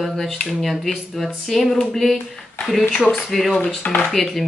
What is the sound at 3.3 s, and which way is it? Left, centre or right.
Speech, centre.